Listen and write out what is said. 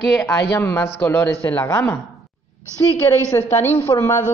Que haya más colores en la gama. Si queréis estar informados.